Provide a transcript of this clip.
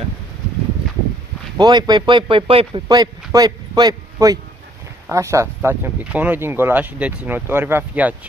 Păi, păi, păi, păi, păi, păi, păi, păi, păi, păi. Așa, stați un pic. Unul din golașii deținutori va fi.